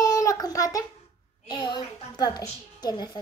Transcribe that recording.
Lo comprate? E vabbè, che ne so.